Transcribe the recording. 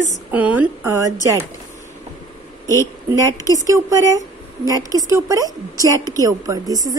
On a jet. एक net किसके ऊपर है? नेट किसके ऊपर है? जेट के ऊपर। This is